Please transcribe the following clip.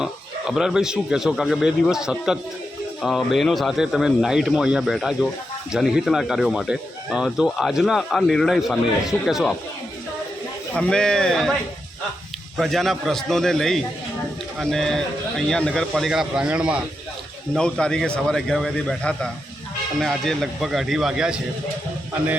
અબરારભાઈ, શું કહેશો? કારણ કે 2 દિવસ સતત બહેનો સાથે તમે નાઇટમાં અહીંયા બેઠા છો જનહિતના કાર્યો માટે, તો આજના આ નિર્ણય સામે શું કહેશો આપ? અમે પ્રજાના પ્રશ્નોને લઈ અને અહીંયા નગરપાલિકાના પ્રાંગણમાં 9 તારીખે સવારે 11 વાગ્યાથી બેઠા હતા અને આજે લગભગ 2:30 વાગ્યા છે અને.